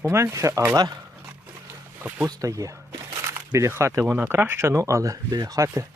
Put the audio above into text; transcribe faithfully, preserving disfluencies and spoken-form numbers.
Поменше, але капуста є. Біля хати вона краща, ну, але біля хати.